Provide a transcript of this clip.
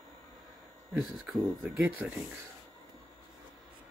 This is cool as it gets, I think.